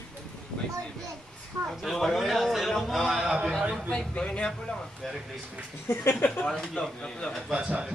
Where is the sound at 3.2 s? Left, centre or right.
Centre.